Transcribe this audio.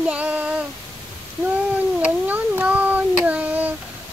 No, no, no, no, no.